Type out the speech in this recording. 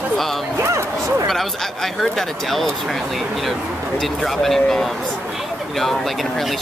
Yeah, sure. But I heard that Adele apparently, you know, didn't drop any bombs, you know, like, and apparently.